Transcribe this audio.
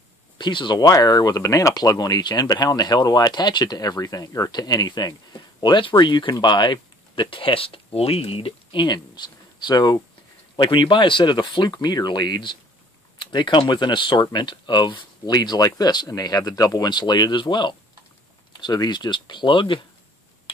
Pieces of wire with a banana plug on each end, but how in the hell do I attach it to everything or to anything? Well, that's where you can buy the test lead ends. So, like when you buy a set of the Fluke meter leads, they come with an assortment of leads like this, and they have the double insulated as well. So these just plug.